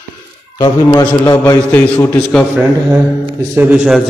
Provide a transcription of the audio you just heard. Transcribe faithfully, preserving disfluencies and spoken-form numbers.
काफ़ी माशाल्लाह बाईस तेईस फुट इसका फ्रंट है, इससे भी शायद।